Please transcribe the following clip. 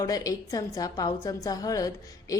powder 1 चमचा, पाव चमचा हळद,